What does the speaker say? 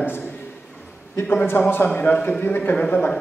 Y comenzamos a mirar qué tiene que ver la